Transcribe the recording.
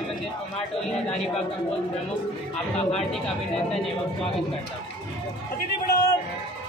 मंदिर कुमारटोली हजारीबाग का कोष प्रमुख आपका हार्दिक अभिनंदन एवं स्वागत करता हूँ। अतिथि प्रणाम।